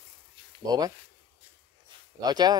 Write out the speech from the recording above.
Bố mấy. Lo chứ.